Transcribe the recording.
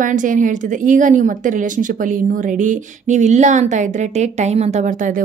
ಏನು ಹೇಳ್ತಿದೆ, ಈಗ ನೀವು ಮತ್ತೆ ರಿಲೇಷನ್ಶಿಪ್ಪಲ್ಲಿ ಇನ್ನೂ ರೆಡಿ ನೀವಿಲ್ಲ ಅಂತ ಇದ್ದರೆ ಟೇಕ್ ಟೈಮ್ ಅಂತ ಬರ್ತಾ ಇದೆ.